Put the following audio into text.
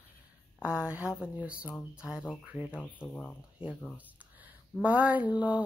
I have a new song titled Creator of the World. Here goes. My Lord.